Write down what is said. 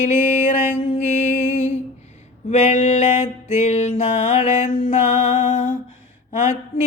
ഇറങ്ങി വെള്ളത്തിൽ നടന്ന അഗ്നി.